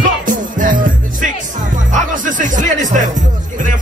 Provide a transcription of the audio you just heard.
Come. 6. August the 6th, ladies them.